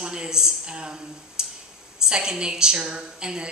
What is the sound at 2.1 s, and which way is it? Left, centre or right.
Speech, centre.